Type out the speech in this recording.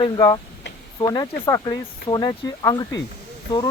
रिंगा, सोन्याची साखळी, सोन्याची अंगठी चोरून.